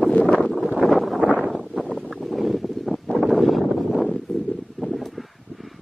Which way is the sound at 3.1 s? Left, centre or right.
Centre.